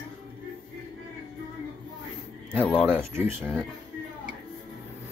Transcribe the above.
That had a lot of ass juice in it.